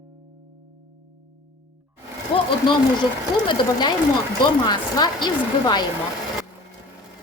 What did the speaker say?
По одному жовтку ми додаємо до масла і взбиваємо.